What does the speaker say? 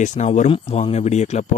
வரும். வாங்க வீடியோக்குள்ள.